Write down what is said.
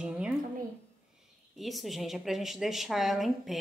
Calma aí. Isso, gente, é pra gente deixar ela em pé.